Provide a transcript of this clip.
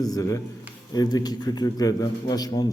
Sizlere evdeki kötülüklerden ulaşmanız.